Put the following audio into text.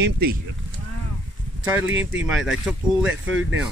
Empty. Wow. Totally empty, mate. They took all that food now.